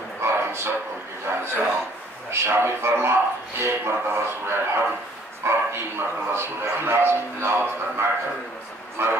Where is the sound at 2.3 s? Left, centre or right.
Right.